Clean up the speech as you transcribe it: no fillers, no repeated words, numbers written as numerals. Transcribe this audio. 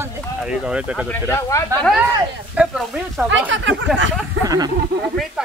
Ahí, ahorita que te tiras. Es bromita, va. Bromita.